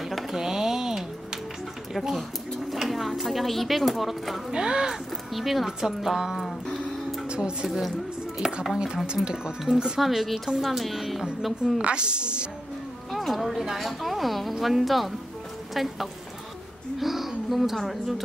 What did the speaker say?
이렇게. 이렇게. 자기야, 한 200은 벌었다. 200은 아꼈네. 미쳤다. 저 지금 이 가방에 당첨됐거든요. 돈 급하면 여기 청담에 명품. 아씨. 잘 어울리나요? 어, 완전 찰떡. 너무 잘 어울려. 좀.